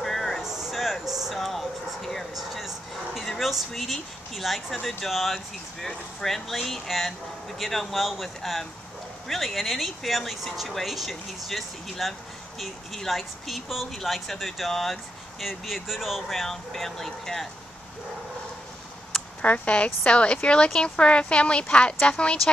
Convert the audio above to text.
Fur is so soft. His hair is just, he's a real sweetie. He likes other dogs. He's very friendly and would get on well with, really in any family situation. He likes people. He likes other dogs. It would be a good all-round family pet. Perfect. So if you're looking for a family pet, definitely check